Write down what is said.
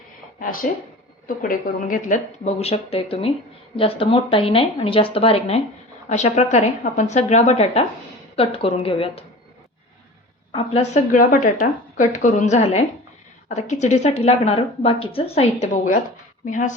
असे तुकडे करून घेतलेत, बघू शकताय तुम्ही, जास्त मोठाही नाही आणि जास्त बारीक नाही. अशा प्रकारे आपण सगळा बटाटा कट करून घेऊयात. आपला सगळा बटाटा कट करून झाला आहे. आता खिचडीसाठी लागणारं बाकीचं साहित्य बघूयात. मी हा